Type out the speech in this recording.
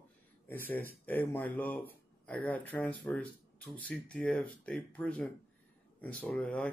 It says, "Hey, my love, I got transfers to CTF State Prison in Soledad,